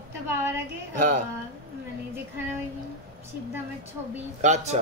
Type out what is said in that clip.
পাওয়ার আগে মানে যেখানে ওই শিবধামের ছবি। আচ্ছা।